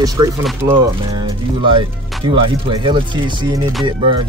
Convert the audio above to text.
Straight from the plug, man. He was like, he put hella THC in it bit, bro.